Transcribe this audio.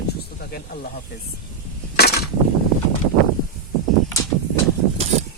সুস্থ থাকেন। আল্লাহ হাফেজ।